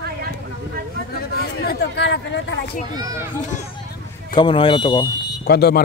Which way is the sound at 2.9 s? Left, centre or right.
Centre.